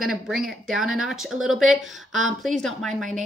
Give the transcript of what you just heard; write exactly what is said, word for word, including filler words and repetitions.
Gonna bring it down a notch a little bit. Um, please don't mind my name.